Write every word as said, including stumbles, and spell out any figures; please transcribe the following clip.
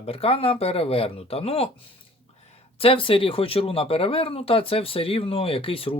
Беркана перевернута. Ну, це все, хоч руна перевернута, це все рівно якийсь рух.